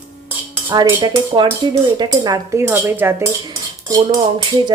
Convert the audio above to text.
আর এটাকে কন্টিনিউ এটাকে নাড়তেই হবে যাতে কোনো অংশেই।